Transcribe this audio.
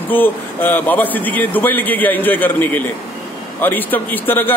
को बाबा सिद्दीकी ने दुबई लेके गया एंजॉय करने के लिए। और इस तरह का।